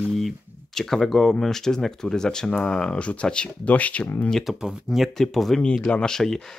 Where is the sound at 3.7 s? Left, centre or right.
Left.